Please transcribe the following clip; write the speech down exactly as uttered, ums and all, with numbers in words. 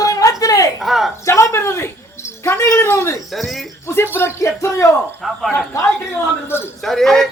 நிலத்திலே ஆ. ஜலம் இருந்தது, கனிகள் இருந்தது. சரி. புசிப்பதற்கு எத்தனையோ காய்கறிகள் இருந்தது. சரி.